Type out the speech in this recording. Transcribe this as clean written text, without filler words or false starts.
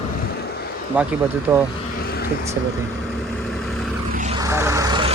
બાકી બધું તો ઠીક છે બધું. ચાલો.